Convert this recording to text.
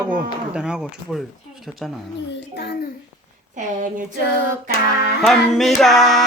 하고 일단 하고 촛불 시켰잖아. 일단은 생일 축하. 합니다.